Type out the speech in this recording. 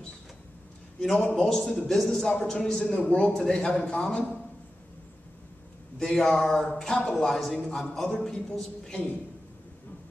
You know what most of the business opportunities in the world today have in common? They are capitalizing on other people's pain.